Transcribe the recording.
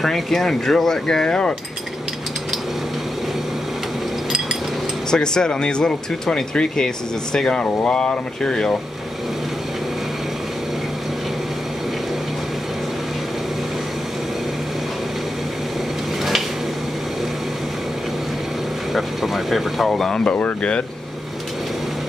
Crank in and drill that guy out. So like I said, on these little 223 cases, it's taking out a lot of material. I have to put my paper towel down, but we're good.